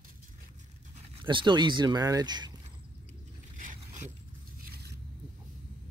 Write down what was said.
It's still easy to manage.